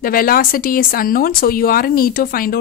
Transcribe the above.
The velocity is unknown, so you are in need to find out